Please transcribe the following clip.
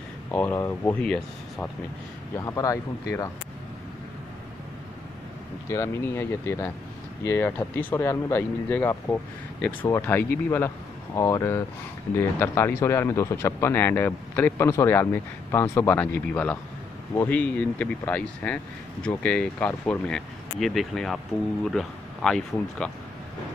और वही है साथ में। यहाँ पर आईफोन 13 मिनी है, ये 13 है, ये 3800 रियाल में भाई मिल जाएगा आपको 128 GB वाला, और 4300 रियाल में 256 एंड 5300 रियाल में 512 GB वाला। वही इनके भी प्राइस हैं जो कि कारफोर में है। ये देख लें आप पूरा आईफोन्स का।